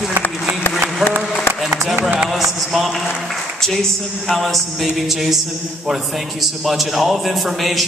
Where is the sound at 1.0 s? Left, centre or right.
Centre.